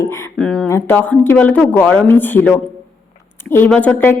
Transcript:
তখন কি বলতো গরমই ছিল। এই বছরটা।